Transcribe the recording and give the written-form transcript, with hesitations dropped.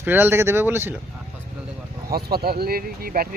Hospital থেকে দেবে বলেছিল। হসপিটালের কি ব্যাটারি।